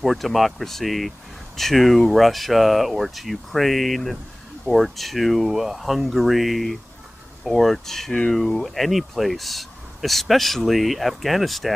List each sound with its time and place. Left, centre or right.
0.0 s speech: centre
8.1 s speech: centre